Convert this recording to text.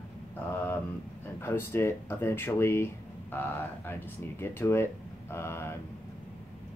And post it eventually. I just need to get to it.